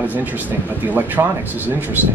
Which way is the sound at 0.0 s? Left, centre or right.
Right.